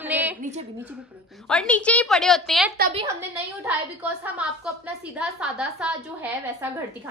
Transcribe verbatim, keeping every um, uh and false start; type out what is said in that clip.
नीचे भी नीचे भी पड़े होते हैं। और नीचे ही पड़े होते हैं, तभी हमने नहीं उठाए, because हम आपको अपना सीधा सादा सा जो है वैसा घर दिखा।